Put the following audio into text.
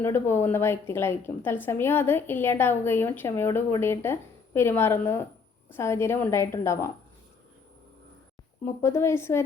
മുന്നോട്ട് പോകുന്ന വ്യക്തികളായിരിക്കും. തത്സമയം അത് ഇല്ലാണ്ടാവുകയും ക്ഷമയോട് കൂടിയിട്ട് പെരുമാറുന്ന സാഹചര്യം ഉണ്ടായിട്ടുണ്ടാവാം. 30 വയസ്സ് വരെ.